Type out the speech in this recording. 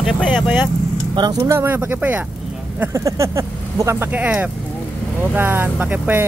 Pakai P ya, Pak ya? Orang Sunda mah yang pakai P ya? Bukan pakai F. Bukan, pakai P.